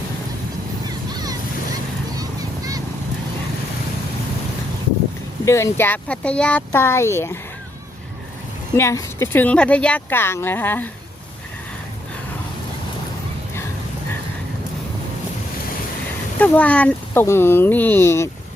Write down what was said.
เดินจากพัทยาใต้ เนี่ย จะถึงพัทยากลางแล้วค่ะ แต่ว่าตรงนี้